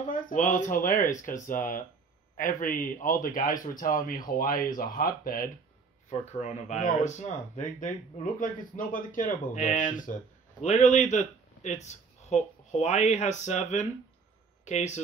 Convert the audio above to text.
Well, it's hilarious because all the guys were telling me Hawaii is a hotbed for coronavirus. No, it's not. They look like it's nobody care about that. And she said. Literally, Hawaii has 7 cases.